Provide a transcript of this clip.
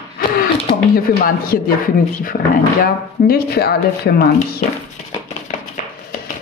Kommen hier für manche definitiv rein, ja. Nicht für alle, für manche.